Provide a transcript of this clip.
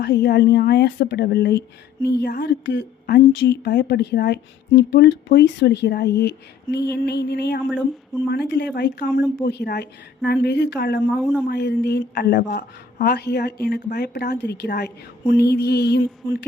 ஆகையால் நீ ஆயாசப்படவில்லை. நீ யாருக்கு அஞ்சி பயப்படுகிறாய்? நீ பொய் சொல்கிறாயே. நீ என்னை நினையாமலும் உன் மனதிலே வைக்காமலும் போகிறாய். நான் வெகு காலம் மௌனமாயிருந்தேன் அல்லவா? ஆகையால் எனக்கு பயப்படாதிருக்கிறாய். உன் நீதியையும் உன்